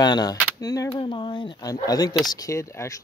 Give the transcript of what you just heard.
Never mind. I think this kid actually.